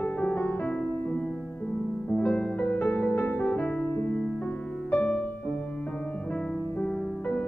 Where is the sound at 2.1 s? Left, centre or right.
Centre.